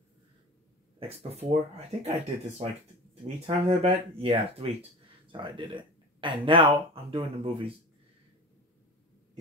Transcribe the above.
X before. I think I did this like 3 times, I bet. Yeah, 3. That's how I did it. And now I'm doing the movies.